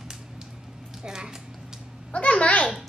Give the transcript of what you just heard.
Look at mine.